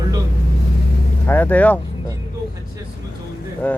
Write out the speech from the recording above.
가야 돼요. 행진도 같이 했으면 좋은데. 네.